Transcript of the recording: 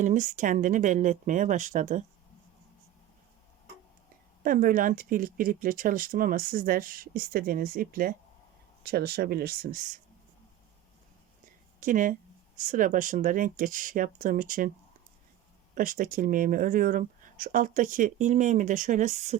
Elimiz kendini belli etmeye başladı. Ben böyle antipilik bir iple çalıştım ama sizler istediğiniz iple çalışabilirsiniz. Yine sıra başında renk geçişi yaptığım için baştaki ilmeğimi örüyorum. Şu alttaki ilmeğimi de şöyle sık.